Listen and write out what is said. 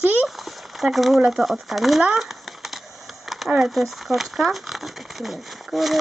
Tak w ogóle to od Kamila. Ale to jest koczka. Lecimy z góry.